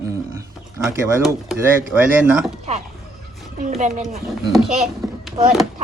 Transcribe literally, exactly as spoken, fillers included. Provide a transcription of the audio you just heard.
อืมเอาเก็บไว้ลูก จะได้ไว้เล่นเนาะ ใช่ มันเป็นเป็นไง อืม โอเค เปิด